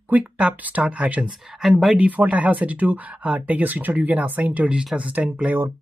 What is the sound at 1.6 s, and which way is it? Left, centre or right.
Speech, centre.